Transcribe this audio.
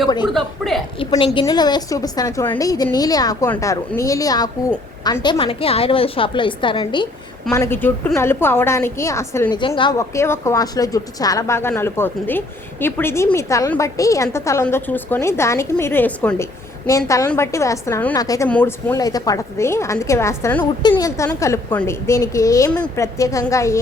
ఎప్పటిదప్పుడే. ఇప్పుడు నేను గిన్నెలో వేసి చూపిస్తాను చూడండి. ఇది నీలి ఆకు అంటారు. నీలి ఆకు అంటే మనకి ఆయుర్వేద షాప్లో ఇస్తారండి. మనకి జుట్టు నలుపు అవడానికి అసలు నిజంగా ఒకే ఒక్క వాష్లో జుట్టు చాలా బాగా నలుపు అవుతుంది. ఇప్పుడు ఇది మీ తలను బట్టి ఎంత తల ఉందో చూసుకొని దానికి మీరు వేసుకోండి. నేను తలను బట్టి వేస్తున్నాను. నాకైతే 3 స్పూన్లు అయితే పడుతుంది, అందుకే వేస్తున్నాను. ఉట్టి నీళ్ళతోనే కలుపుకోండి. దీనికి ఏమి ప్రత్యేకంగా.